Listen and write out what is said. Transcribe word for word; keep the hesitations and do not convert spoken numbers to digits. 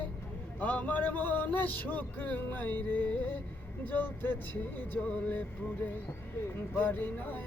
আমার মনে সুখ নাই রে, জ্বলতেছি জ্বলে পুড়ে, পারি না।